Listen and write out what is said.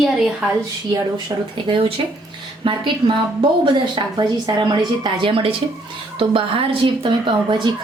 અત્યારે હાલ શિયાળો શરૂ થઈ ગયો છે. માર્કેટમાં બહુ બધા શાકભાજી સારા મળે છે, તાજા મળે છે. તો બહાર જે તમે પાઉંભાજી